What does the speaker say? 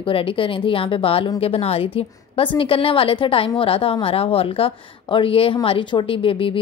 को रेडी कर रही थी, यहाँ पे बाल उनके बना रही थी। बस निकलने वाले थे, टाइम हो रहा था हमारा हॉल का। और ये हमारी छोटी बेबी भी।